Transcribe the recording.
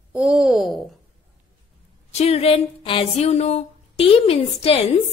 O. Children, as you know, T means tens.